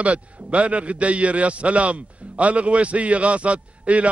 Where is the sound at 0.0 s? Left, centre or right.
Right.